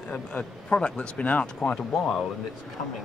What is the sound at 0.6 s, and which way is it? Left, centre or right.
Speech, left.